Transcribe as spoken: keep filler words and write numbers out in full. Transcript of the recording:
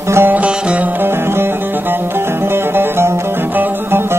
(no speech)